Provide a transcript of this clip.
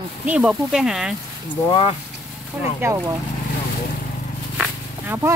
นี่บ่ผู้ไปหา บ่ คนละเจ้าบ่ น้องผม เอาพ่อ